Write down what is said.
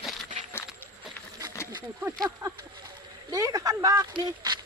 Đi con ba đi.